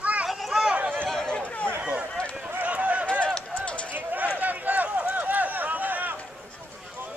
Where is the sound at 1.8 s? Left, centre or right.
Right.